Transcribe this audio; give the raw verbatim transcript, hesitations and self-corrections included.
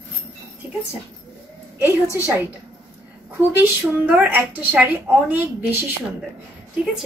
ঠিক আছে? এই হচ্ছে শাড়িটা, খুবই সুন্দর একটা শাড়ি, অনেক বেশি সুন্দর, ঠিক আছে?